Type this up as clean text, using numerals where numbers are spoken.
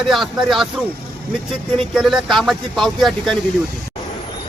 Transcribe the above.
असणारे अश्रू निश्चित त्यांनी केलेल्या कामाची पावती या ठिकाणी दिली होती.